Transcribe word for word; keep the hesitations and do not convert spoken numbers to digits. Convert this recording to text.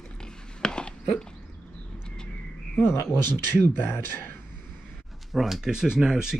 Oh. Well, that wasn't too bad. Right, this is now secure.